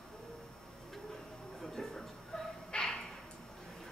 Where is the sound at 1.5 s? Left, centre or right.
Centre.